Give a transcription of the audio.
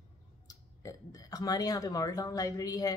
हमारे यहाँ पे model town library है।